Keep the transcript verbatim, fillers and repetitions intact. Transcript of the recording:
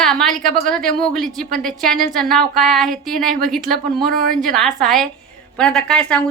मालिका बघत होते मोगलीची, पण ते चॅनलचं नाव काय आहे ते नाही बघितलं, पण मनोरंजन असं आहे. पण आता काय सांगू.